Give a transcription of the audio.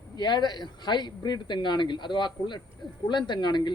7 hybrid തെങ്ങാണെങ്കിൽ അഥവാ കുള്ളൻ തെങ്ങാണെങ്കിൽ.